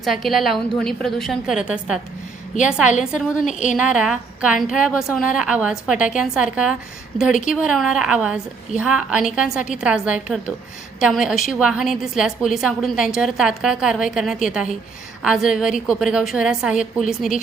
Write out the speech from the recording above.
दुचाकीला लावून ध्वनी प्रदूषण करत असतात. या सायलेन्सरमधून येणारा कानठळ्या बसवणारा आवाज, फटाक्यांसारखा धडकी भरवणारा आवाज ह्या अनेकांसाठी त्रासदायक ठरतो. त्यामुळे अशी वाहने दिसल्यास पोलिसांकडून त्यांच्यावर तात्काळ कारवाई करण्यात येत आहे. आज रविवारी कोपरगाव शहरात सहाय्यक पोलीस निरीक्षक.